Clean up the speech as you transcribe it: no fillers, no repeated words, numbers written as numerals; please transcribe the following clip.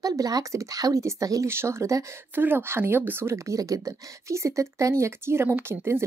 بل بالعكس بتحاولي تستغلي الشهر ده في الروحانيات بصورة كبيرة جدا. في ستات تانية كتيرة ممكن تنزل.